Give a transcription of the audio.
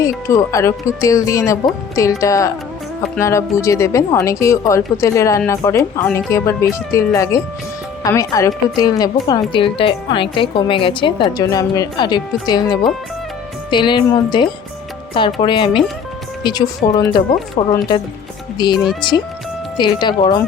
আরও একটু তেল দিয়ে নেব। তেলটা আপনারা বুঝে দেবেন, অনেকেই অল্প তেলে রান্না করেন, অনেকে আবার বেশি তেল লাগে। আমি আর একটু তেল নেব, কারণ তেলটা অনেকটাই কমে গেছে, তার জন্য আমি আর একটু তেল নেব। তেলের মধ্যে তারপরে আমি কিছু ফোড়ন দেবো, ফোড়নটা দিয়ে নিচ্ছি। তেলটা গরম।